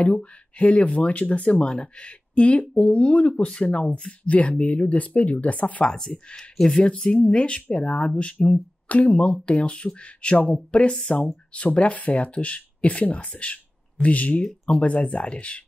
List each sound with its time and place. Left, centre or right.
0.0 s speech: left
5.9 s speech: centre
6.1 s speech: left
6.5 s speech: centre
7.1 s speech: left